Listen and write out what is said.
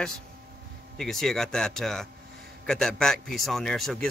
You can see I got that back piece on there, so it gives